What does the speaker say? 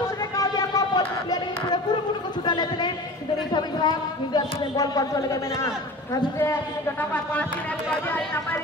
ᱠᱟᱣᱫᱮᱭᱟ ᱠᱚ ᱵᱚᱞ ᱯᱞᱮᱭᱟᱨ ᱯᱩᱨᱟᱹ ᱠᱩᱨᱩᱢᱩᱴᱩ ᱠᱚ ᱪᱷᱩᱴᱟᱹᱣ ᱞᱮᱫ ᱛᱟᱦᱮᱸ, ᱠᱤᱱᱛᱩ ᱱᱤᱛ ᱦᱟᱹᱵᱤᱡ ᱦᱚᱸ ᱱᱤᱭᱩ ᱮᱯᱷᱥᱤ ᱴᱷᱮᱱ ᱵᱚᱞ ᱠᱚᱱᱴᱨᱳᱞ ᱨᱮᱜᱮ ᱢᱮᱱᱟᱜᱼᱟ᱾ ᱦᱟᱹᱵᱤᱡ ᱡᱚᱴᱟᱣ ᱠᱚᱣᱟᱜ ᱯᱟᱥ ᱠᱤᱱ ᱮᱢ ᱠᱟᱣᱫᱮᱭᱟ, ᱟᱹᱰᱤ ᱱᱟᱯᱟᱭ।